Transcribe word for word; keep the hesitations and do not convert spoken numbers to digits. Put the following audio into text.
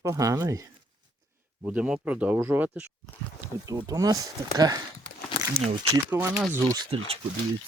Поганий. Будемо продовжувати. І тут у нас така неочікувана зустріч. Подивіться.